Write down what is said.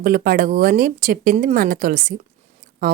డబ్బులు పడవు అని చెప్పింది మన తులసి.